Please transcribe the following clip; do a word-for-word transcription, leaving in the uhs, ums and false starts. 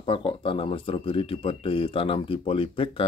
Kok tanaman stroberi dibuat ditanam di polybag?